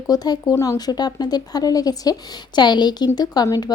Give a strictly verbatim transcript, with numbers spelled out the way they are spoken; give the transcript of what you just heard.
কোথায় কোন অংশটা আপনাদের ভালো লেগেছে চাইলেই কিন্তু কমেন্ট।